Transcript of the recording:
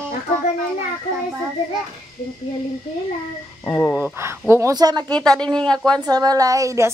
Ako ganina, ako na sa dire. Limpyo-limpyo lang. Oh, kung unsay makita dinhi nga kuan sa balay, diha.